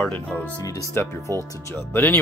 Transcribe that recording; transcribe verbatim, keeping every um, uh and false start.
Garden hose. You need to step your voltage up. But anyway.